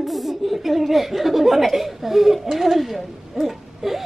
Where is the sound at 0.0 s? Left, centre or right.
Centre.